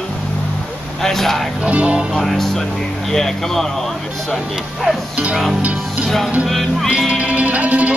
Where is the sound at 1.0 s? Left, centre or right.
Centre.